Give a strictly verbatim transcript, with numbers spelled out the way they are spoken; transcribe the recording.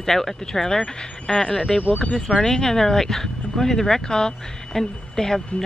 Out at the trailer, and they woke up this morning and they're like, I'm going to the rec hall, and they have no